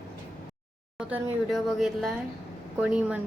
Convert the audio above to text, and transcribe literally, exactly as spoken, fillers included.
तो तर मी व्हिडिओ बघितला आहे. कोणी म्हण.